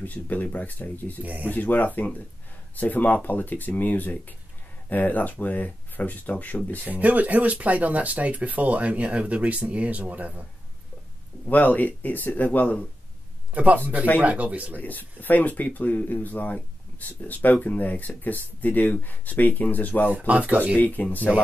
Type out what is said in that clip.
Which is Billy Bragg stage, which is where I think that, say for my politics in music, that's where Ferocious Dog should be singing. Who has played on that stage before, you know, over the recent years or whatever? Well, it's apart from Billy Bragg, obviously. It's famous people who's like spoken there, because they do speakings as well, political speakings. So.